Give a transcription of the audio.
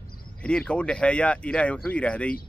Xidhiirka u dhexeeya, Ilaahay wuxuu yidhaahday.